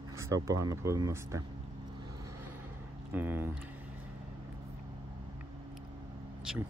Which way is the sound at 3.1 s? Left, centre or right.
Centre.